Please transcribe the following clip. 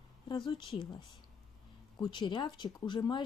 Разучилась. Кучерявчик уже майже.